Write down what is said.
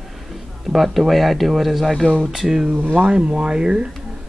But the way I do it is I go to LimeWire.